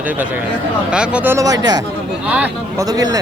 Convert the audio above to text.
এটাই বেচা কেনা। কাকা কত হলো ভাইটা? কত কিনলেন?